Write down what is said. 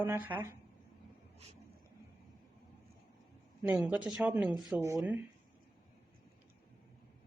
นะคะ 1ก็จะชอบ10